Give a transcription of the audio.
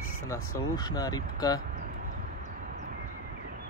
Krásna, slušná rybka.